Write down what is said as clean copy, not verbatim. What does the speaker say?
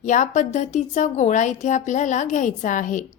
या पद्धतीचा गोळा इथे आपल्याला घ्यायचा आहे.